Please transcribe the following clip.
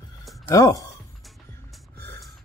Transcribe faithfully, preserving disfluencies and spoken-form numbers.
Oh.